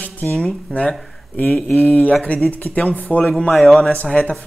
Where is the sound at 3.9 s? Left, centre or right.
Left.